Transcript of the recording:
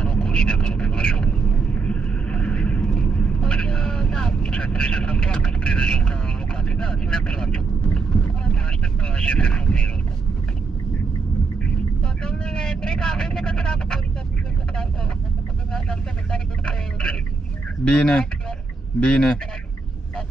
Bine, bine.